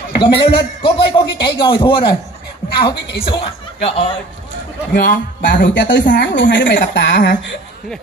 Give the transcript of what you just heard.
Rồi mày leo lên, có cái chạy rồi thua rồi. Tao không biết chạy xuống à. Trời ơi. Ngon, bà rượu cha tới sáng luôn, hai đứa mày tập tạ hả?